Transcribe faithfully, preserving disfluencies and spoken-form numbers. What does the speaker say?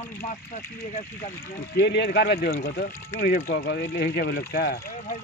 কে নিয়ে কার বাদ দেবেন কত কোন হিসেব হিসাবে লোকটা।